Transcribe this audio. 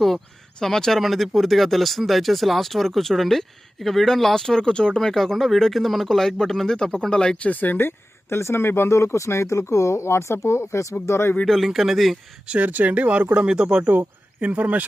సమాచారం అనేది పూర్తిగా తెలుస్తుంది. దయచేసి లాస్ట్ వరకు చూడండి. ఇక వీడియోని లాస్ట్ వరకు చూడటమే కాకుండా వీడియో కింద మనకు లైక్ బటన్ ఉంది, తప్పకుండా లైక్ చేసేయండి. తెలిసిన మీ బంధువులకు, స్నేహితులకు వాట్సాప్, ఫేస్బుక్ ద్వారా ఈ వీడియో లింక్ అనేది షేర్ చేయండి. వారు కూడా మీతో పాటు ఇన్ఫర్మేషన్.